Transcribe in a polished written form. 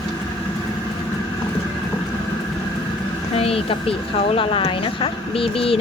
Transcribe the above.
ให้กะปิเขาละลายนะคะ บีบี